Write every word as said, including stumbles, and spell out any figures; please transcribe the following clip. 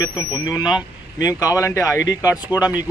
సభ్యత్వం పొంది ఉన్నాం. మేము కావాలంటే ఐడి కార్డ్స్ కూడా మీకు.